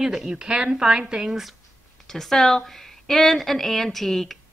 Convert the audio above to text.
You that you can find things to sell in an antique.